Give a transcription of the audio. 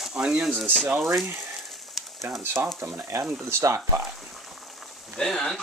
Onions and celery gotten soft. I'm going to add them to the stock pot. Then